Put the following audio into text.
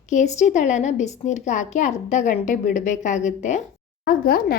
ಕೇಸರಿ ದಳನ ಬಿಸಿನೀರಿಗೆ ಹಾಕಿ ಅರ್ಧ ಗಂಟೆ ಬಿಡಬೇಕಾಗುತ್ತೆ. ಆಗ.